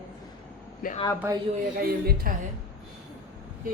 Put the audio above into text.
ને આ ભાઈ જો એક અહીંયા બેઠા છે.